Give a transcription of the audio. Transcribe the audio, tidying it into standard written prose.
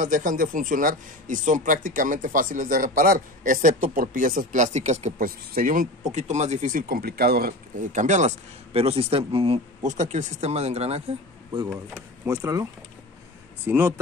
Dejan de funcionar y son prácticamente fáciles de reparar, excepto por piezas plásticas que pues sería un poquito más difícil, complicado cambiarlas. Pero busca aquí el sistema de engranaje, luego muéstralo. Si notas,